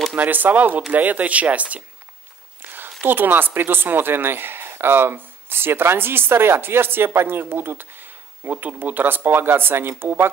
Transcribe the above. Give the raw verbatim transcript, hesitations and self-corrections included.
Вот нарисовал вот для этой части. Тут у нас предусмотрены э, все транзисторы, отверстия под них будут. Вот тут будут располагаться они по бокам.